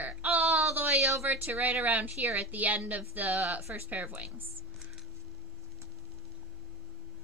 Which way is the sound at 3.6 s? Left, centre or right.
Right.